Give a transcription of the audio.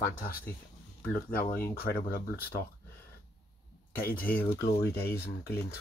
Fantastic. They were incredible at Bloodstock. Getting to hear the Glory Days and Glint.